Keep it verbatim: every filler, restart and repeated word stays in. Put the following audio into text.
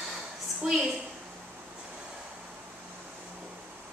Squeeze.